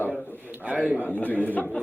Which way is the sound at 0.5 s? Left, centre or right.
Right.